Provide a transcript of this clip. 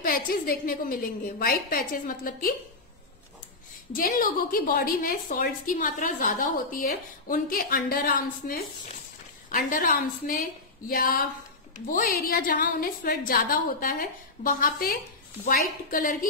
Patches देखने को मिलेंगे। व्हाइट पैचेस मतलब कि जिन लोगों की बॉडी में सॉल्ट्स की मात्रा ज्यादा होती है उनके अंडर आर्म्स में या वो एरिया जहां उन्हें स्वेट ज्यादा होता है वहां पे व्हाइट कलर की।